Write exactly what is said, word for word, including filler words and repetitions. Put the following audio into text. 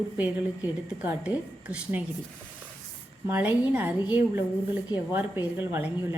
பெயர்களுக்கு எடுத்துக்காட்டு கிருஷ்ணகிரி. மலையின் அருகே உள்ள ஊர்களுக்கு எவ்வாறு பெயர்கள் வழங்கியுள்ளன?